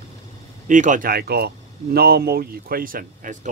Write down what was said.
呢個就係個 normal equation as 個。